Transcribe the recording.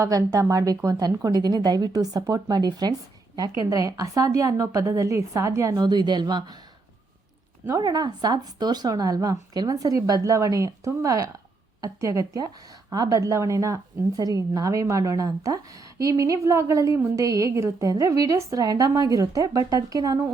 ಅಂತ ಮಾಡಬೇಕು ಅಂತ ಅಂದ್ಕೊಂಡಿದ್ದೀನಿ. ದಯವಿಟ್ಟು ಸಪೋರ್ಟ್ ಮಾಡಿ ಫ್ರೆಂಡ್ಸ್. ಯಾಕೆಂದರೆ ಅಸಾಧ್ಯ ಅನ್ನೋ ಪದದಲ್ಲಿ ಸಾಧ್ಯ ಅನ್ನೋದು ಇದೆ ಅಲ್ವಾ? ನೋಡೋಣ, ಸಾಧಿಸಿ ತೋರಿಸೋಣ ಅಲ್ವಾ? ಕೆಲವೊಂದು ಸರಿ ಬದಲಾವಣೆ ತುಂಬ ಅತ್ಯಗತ್ಯ. ಆ ಬದಲಾವಣೆನ ಒಂದ್ಸರಿ ನಾವೇ ಮಾಡೋಣ ಅಂತ. ಈ ಮಿನಿ ವ್ಲಾಗ್ಗಳಲ್ಲಿ ಮುಂದೆ ಹೇಗಿರುತ್ತೆ ಅಂದರೆ, ವೀಡಿಯೋಸ್ ರ್ಯಾಂಡಮ್ ಆಗಿರುತ್ತೆ. ಬಟ್ ಅದಕ್ಕೆ ನಾನು